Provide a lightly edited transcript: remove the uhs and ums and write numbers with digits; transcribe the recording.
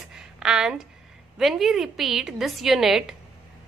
And when we repeat this unit